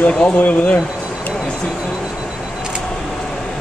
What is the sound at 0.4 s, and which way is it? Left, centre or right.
Speech, left.